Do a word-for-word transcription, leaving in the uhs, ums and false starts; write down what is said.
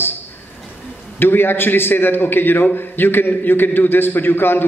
Do we actually say that, okay, you know, you can, you can do this, but you can't do